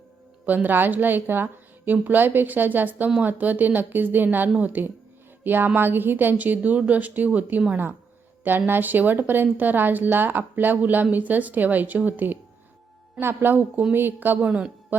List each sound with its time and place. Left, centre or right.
0.4 s a woman's voice: right
14.4 s a woman's voice: centre